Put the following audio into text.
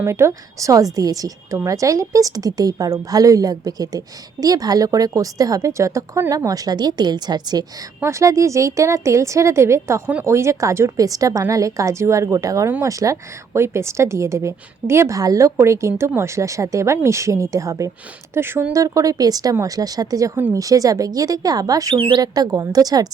Tomato sauce দিয়েছি, তোমরা চাইলে পেস্ট দিতেই পারো, ভালোই লাগবে খেতে। দিয়ে ভালো করে কষতে হবে যতক্ষণ না মশলা দিয়ে তেল ছাড়ছে। মশলা দিয়ে যেই না তেল ছেড়ে দেবে তখন ওই যে কাজুর পেস্টটা বানালে, কাজু আর গোটা গরম মশলার ওই পেস্টটা দিয়ে দেবে। দিয়ে ভালো করে কিন্তু মশলার সাথে এবার মিশিয়ে নিতে হবে। তো সুন্দর করে পেস্টটা মশলার সাথে যখন মিশে যাবে, গিয়ে দেখবে আবার সুন্দর একটা গন্ধ ছাড়ছে।